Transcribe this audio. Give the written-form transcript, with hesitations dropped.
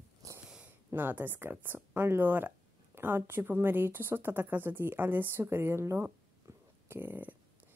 No, dai, scherzo. Allora, oggi pomeriggio sono stata a casa di Alessio Grillo, che